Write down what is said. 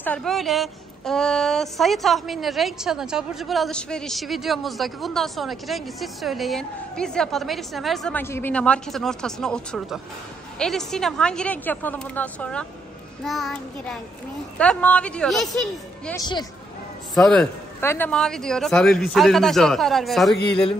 Böyle sayı tahminli renk challenge, abur cubur alışverişi videomuzdaki bundan sonraki rengi siz söyleyin. Biz yapalım. Elif Sinem her zamanki gibi yine marketin ortasına oturdu. Elif Sinem, hangi renk yapalım bundan sonra? Ne, hangi renk mi? Ben mavi diyorum. Yeşil. Yeşil. Sarı. Ben de mavi diyorum. Sarı elbiselerimiz de var. Karar versin. Sarı giyilelim.